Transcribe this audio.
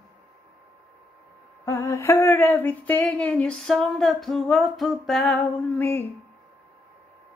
I heard everything in your song that blew up about me.